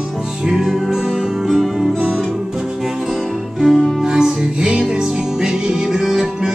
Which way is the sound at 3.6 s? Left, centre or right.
Centre.